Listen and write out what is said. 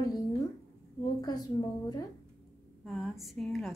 Paulinho, Lucas Moura. Ah, sim, lá.